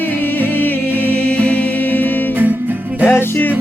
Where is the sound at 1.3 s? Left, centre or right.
Left.